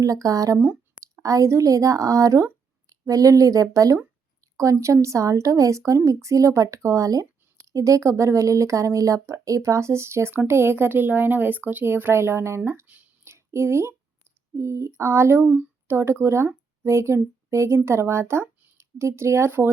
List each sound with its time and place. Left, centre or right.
0.0 s a woman's voice: right
13.2 s a sound: right
14.6 s a woman's voice: right